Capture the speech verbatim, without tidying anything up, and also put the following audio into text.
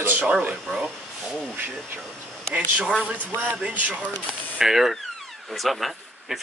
It's Charlotte, bro. Oh shit, Charlotte's Web. And Charlotte's Web, and Charlotte. Hey Eric. What's up, man? If